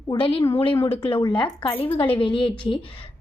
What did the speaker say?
உடலின் மூலை முடுக்கில் உள்ள கழிவுகளை வெளியேற்றி.